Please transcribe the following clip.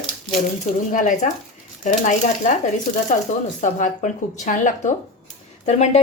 वरून चुरून घालायचा, खरं नाही घातला तरीसुद्धा चालतो, नुसता भात पण खूप छान लागतो. तर मंडळी.